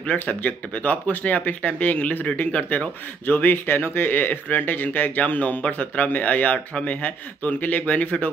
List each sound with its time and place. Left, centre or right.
0.2 s speech: left
3.6 s speech: left